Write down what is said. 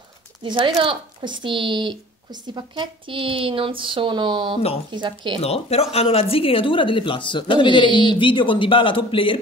Di solito questi pacchetti non sono No. chissà che. No, però hanno la zigrinatura delle Plus. Andate a vedere il video con Dybala top player.